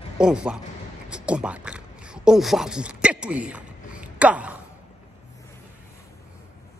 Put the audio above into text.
On va vous combattre. On va vous détruire. Car.